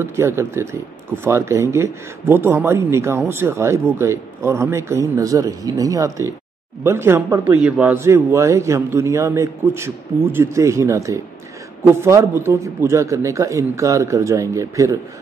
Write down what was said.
किया करते थे। कुफ़ार कहेंगे वो तो हमारी निगाहों से गायब हो गए और हमें कहीं नज़र ही नहीं आते, बल्कि हम पर तो ये वाज़ेह हुआ है कि हम दुनिया में कुछ पूजते ही न थे। कुफ़ार बुतों की पूजा करने का इनकार कर जाएंगे। फिर।